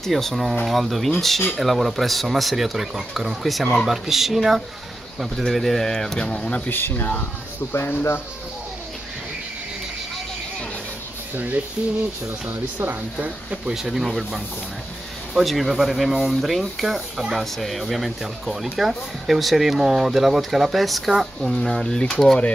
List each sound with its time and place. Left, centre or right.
0.0 s speech: centre; by 6.7 s left
6.7 s speech: left
7.7 s speech: left
11.3 s speech: right
13.2 s speech: right
13.7 s speech: centre
15.3 s speech: centre
21.4 s speech: centre